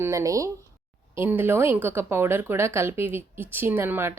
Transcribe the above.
ఉందని. ఇందులో ఇంకొక పౌడర్ కూడా కలిపి ఇచ్చిందనమాట.